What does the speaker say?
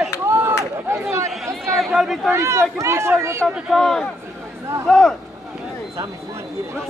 It's gotta be 30 seconds. We played without the time. Sir.